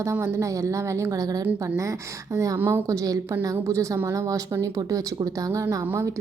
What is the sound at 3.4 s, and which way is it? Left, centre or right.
Speech, right.